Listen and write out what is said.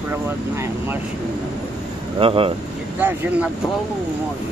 Проводная машина. Ага. И даже на полу можно.